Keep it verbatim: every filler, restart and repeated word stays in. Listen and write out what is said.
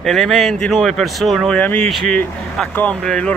Elementi, nuove persone, nuovi amici a compiere il loro.